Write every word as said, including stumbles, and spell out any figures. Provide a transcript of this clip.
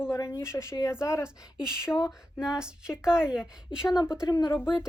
Було раніше, що є зараз, і що нас чекає, і що нам потрібно робити.